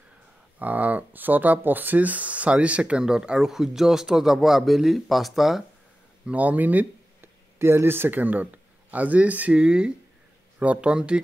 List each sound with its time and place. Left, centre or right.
0.6 s speech: centre
6.2 s speech: centre